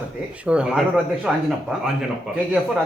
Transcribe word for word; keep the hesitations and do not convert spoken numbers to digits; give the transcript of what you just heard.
Malur ಅಧ್ಯಕ್ಷರು Anjanappa. Anjanappa. K G F.